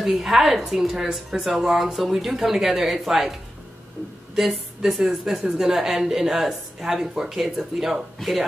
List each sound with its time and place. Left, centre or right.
0.0 s speech: centre
4.4 s a woman's voice: centre